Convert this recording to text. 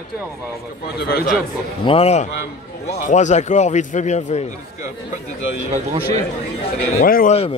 On va faire le job, quoi. Voilà. Trois accords, vite fait, bien fait. Tu vas te brancher? Ouais.